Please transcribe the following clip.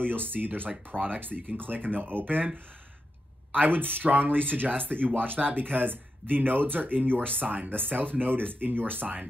You'll see there's like products that you can click and they'll open. I would strongly suggest that you watch that because the nodes are in your sign. The South Node is in your sign.